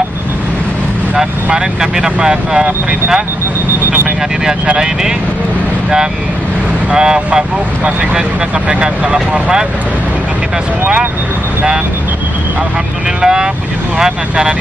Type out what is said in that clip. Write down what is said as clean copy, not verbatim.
Dan kemarin kami dapat perintah untuk menghadiri acara ini, dan Pak Gub, Pak Sekda juga sampaikan salam hormat untuk kita semua. Dan alhamdulillah, puji Tuhan, acara di